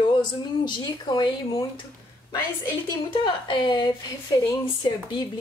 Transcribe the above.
Me indicam ele muito, mas ele tem muita referência bíblica.